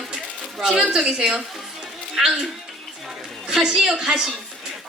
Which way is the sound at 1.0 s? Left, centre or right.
Right.